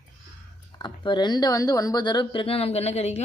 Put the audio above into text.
அப்போ ரெண்டை வந்து 9 தடவை பெருக்கினா நமக்கு என்ன கிடைக்கும்?